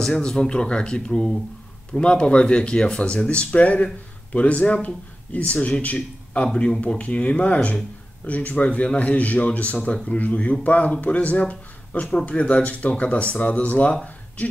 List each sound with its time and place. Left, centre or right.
0.0 s speech: centre; by 6.4 s left
6.4 s speech: centre